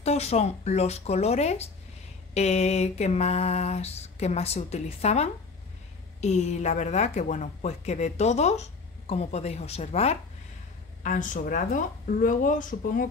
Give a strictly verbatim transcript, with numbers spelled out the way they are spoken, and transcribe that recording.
Estos son los colores eh, que más, que más se utilizaban y la verdad que bueno, pues que de todos, como podéis observar, han sobrado. Luego supongo